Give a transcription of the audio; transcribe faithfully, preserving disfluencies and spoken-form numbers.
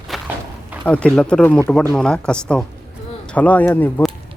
ಅವು ತಿಲ್ಲತ್ರ ಮುಟ್ಬಾರ್ದು ನೋಡ, ಕಸ್ತಾವ. ಚಲೋ ಆಗ್ಯದ ನಿಬ್ಬು.